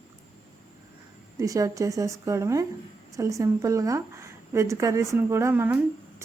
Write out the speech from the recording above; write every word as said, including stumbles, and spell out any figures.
Dish out చేసేసుకోవడమే. చాలా సింపుల్గా వెజ్ కర్రీస్ని కూడా మనం.